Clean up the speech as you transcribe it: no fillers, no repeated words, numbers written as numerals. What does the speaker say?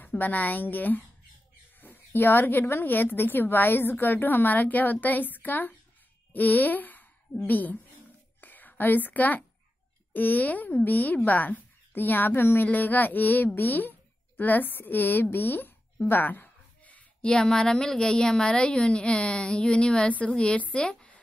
बनाएंगे। ये और गेट बन गया। तो देखिए y is equal to हमारा क्या होता है, इसका ए बी और इसका A B bar. तो यहाँ पे मिलेगा A B plus A B bar. ये हमारा मिल गया। ये हमारा यूनिवर्सल गेट से।